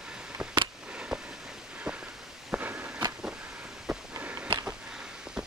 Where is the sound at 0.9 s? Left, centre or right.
Centre.